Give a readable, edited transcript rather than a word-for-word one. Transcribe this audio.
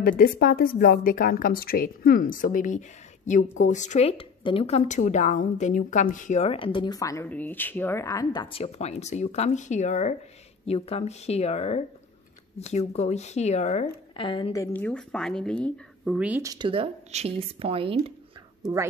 But this path is blocked, they can't come straight. So maybe you go straight, then you come 2 down, then you come here, and then you finally reach here, and that's your point. So you come here, you come here, you go here, and then you finally reach to the cheese point right.